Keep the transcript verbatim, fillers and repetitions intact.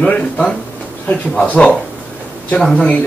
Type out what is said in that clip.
일단 살펴봐서 제가 항상.